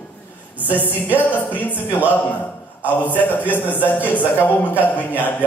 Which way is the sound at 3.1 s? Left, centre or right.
Left.